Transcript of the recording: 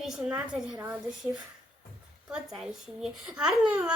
18 градусів по Цельсії. Гарної вам.